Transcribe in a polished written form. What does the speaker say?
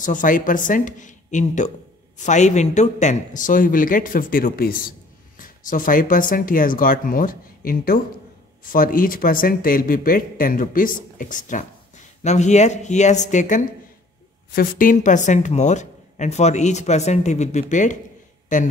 So 5% into 5 into 10, so he will get 50 rupees. So 5% he has got more into, for each percent they will be paid 10 rupees extra. Now here he has taken 15% more, and for each percent he will be paid 10.